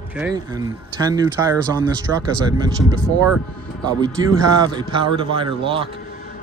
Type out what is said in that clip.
Okay, and 10 new tires on this truck, as I'd mentioned before. We do have a power divider lock.